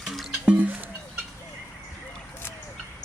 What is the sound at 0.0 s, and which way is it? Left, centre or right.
Music, centre.